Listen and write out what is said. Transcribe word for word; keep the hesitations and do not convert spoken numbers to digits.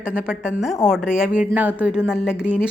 പെട്ടെന്ന് പെട്ടെന്ന് ഓർഡർ ചെയ്യുക. വീടിനകത്തൊരു നല്ല ഗ്രീനിഷ്.